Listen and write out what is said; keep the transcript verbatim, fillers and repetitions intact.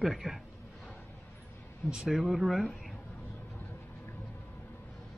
Becca. And say hello to Riley.